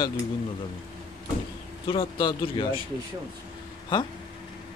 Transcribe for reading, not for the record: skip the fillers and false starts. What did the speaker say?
Duygunun adamı. Dur hatta dur ya. Yaş değişiyor musun? Ha?